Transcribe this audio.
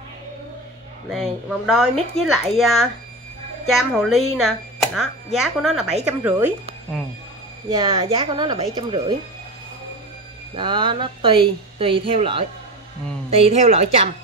Này, vòng đôi mix với lại cham hồ ly nè. Đó, giá của nó là 750. Và giá của nó là 750. Đó, nó tùy theo loại. Tùy theo loại trầm.